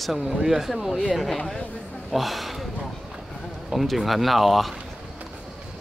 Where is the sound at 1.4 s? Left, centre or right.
Centre.